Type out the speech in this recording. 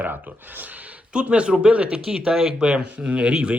Тут ми зробили такий, та якби, рівень.